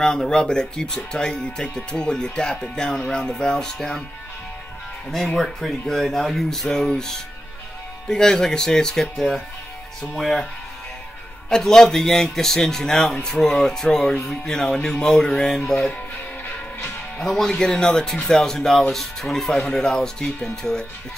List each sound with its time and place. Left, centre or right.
0.0 s speech: centre
5.4 s speech: centre
11.4 s speech: centre
17.2 s speech: centre